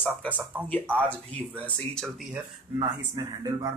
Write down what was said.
साथ कह सकता हूँ ये आज भी वैसे ही चलती है, ना ही इसमें हैंडल बार।